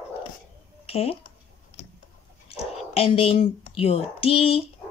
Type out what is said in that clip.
Okay, and then your D.